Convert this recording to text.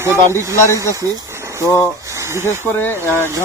বান্ডিটোলা range আছি। তো বিশেষ করে।